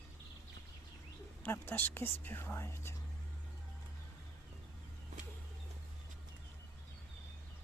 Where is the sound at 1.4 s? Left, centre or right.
Left.